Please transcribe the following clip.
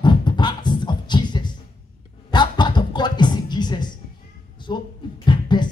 Parts of Jesus. That part of God is in Jesus. So if that person.